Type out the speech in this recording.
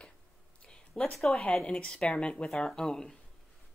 Let's go ahead and experiment with our own.